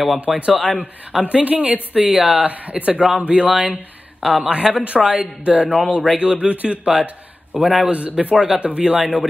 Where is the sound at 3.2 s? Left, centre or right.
Right.